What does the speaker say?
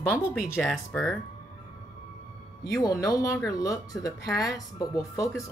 Bumblebee Jasper, you will no longer look to the past, but will focus